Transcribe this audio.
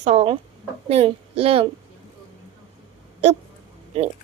2 1 เริ่ม อึ๊บ นี่